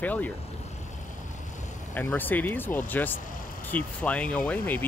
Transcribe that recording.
Failure. And Mercedes will just keep flying away, maybe.